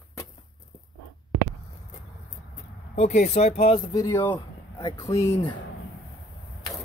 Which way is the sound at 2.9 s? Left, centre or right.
Left.